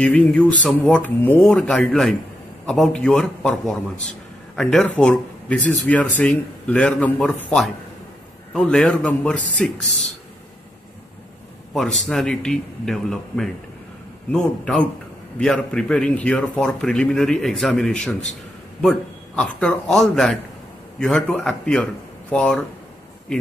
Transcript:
Giving you somewhat more guideline about your performance. And therefore, this is, we are saying, layer number 5. Now layer number 6, personality development. No doubt we are preparing here for preliminary examinations, but after all that, you have to appear for